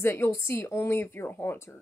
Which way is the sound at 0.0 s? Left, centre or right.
Left.